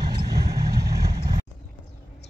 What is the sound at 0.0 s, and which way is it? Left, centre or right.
Vehicle, right.